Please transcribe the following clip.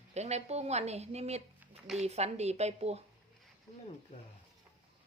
เป็นไงปู่งวดนี้นิมิตดีฝันดีไปปู่ มันก็